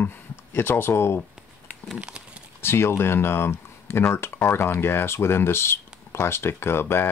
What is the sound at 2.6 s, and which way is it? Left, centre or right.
Speech, left.